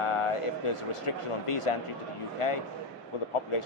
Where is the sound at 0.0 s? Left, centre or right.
Left.